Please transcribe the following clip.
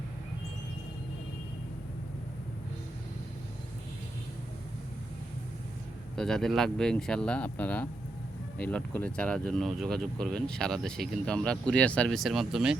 তো যাদের লাগবে ইনশাল্লাহ আপনারা এই লটকলের চারার জন্য যোগাযোগ করবেন। সারা দেশে কিন্তু আমরা কুরিয়ার সার্ভিসের মাধ্যমে।